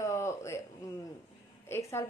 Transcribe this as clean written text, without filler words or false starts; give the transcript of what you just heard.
एक साल।